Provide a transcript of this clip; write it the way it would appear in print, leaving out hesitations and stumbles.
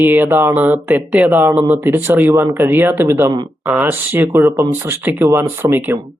ഏതാണ് തെറ്റേതാണെന്ന് തിരിച്ചറിയുവാൻ കഴിയാത്ത വിധം ആശയക്കുഴപ്പം സൃഷ്ടിക്കുവാൻ ശ്രമിക്കും.